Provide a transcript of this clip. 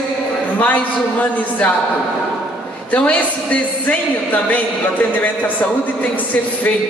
Mais humanizado. Então esse desenho também do atendimento à saúde tem que ser feito.